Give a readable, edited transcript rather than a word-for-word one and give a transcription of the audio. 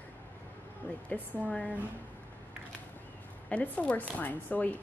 Like this one. And it still works fine. So I